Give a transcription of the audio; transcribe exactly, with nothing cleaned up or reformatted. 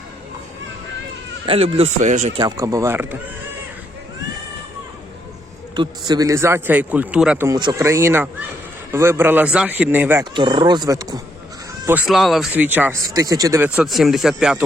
Я люблю своє життя в Кабо-Верде. Тут цивілізація і культура, тому що країна вибрала західний вектор розвитку, послала в свій час в тисяча дев'ятсот сімдесят п'ятому.